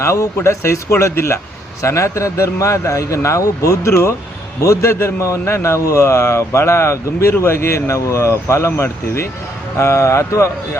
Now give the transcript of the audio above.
ನಾವು ಕೂಡ ಸಹಿಸ್ಕೊಳ್ಳೋದಿಲ್ಲ ಸನಾತನ ಧರ್ಮ. ಈಗ ನಾವು ಬೌದ್ಧರು, ಬೌದ್ಧ ಧರ್ಮವನ್ನು ನಾವು ಭಾಳ ಗಂಭೀರವಾಗಿ ನಾವು ಫಾಲೋ ಮಾಡ್ತೀವಿ. ಅಥವಾ.